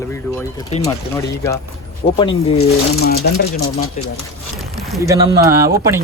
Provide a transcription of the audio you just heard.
Video ಈಗ clean ಮಾಡ್ತೀವಿ ನೋಡಿ. ಈಗ ಓಪನಿಂಗ್ ನಮ್ಮ ದಂಡರಾಜನವ್ರು ಮಾಡ್ತಿದ್ದಾರೆ. ಈಗ ನಮ್ಮ ಓಪನಿಂಗ್.